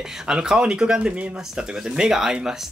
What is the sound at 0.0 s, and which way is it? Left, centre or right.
Speech, centre.